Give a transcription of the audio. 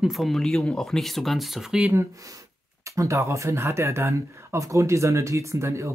Formulierung auch nicht so ganz zufrieden. Und daraufhin hat er dann aufgrund dieser Notizen dann